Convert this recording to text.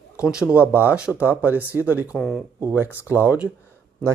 Continua baixo, tá? Parecido ali com o xCloud. Na